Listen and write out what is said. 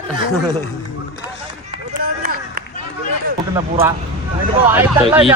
അടുത്ത ഈ.